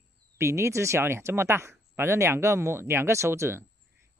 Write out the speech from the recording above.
比荔枝小一点，这么大，反正两个手指。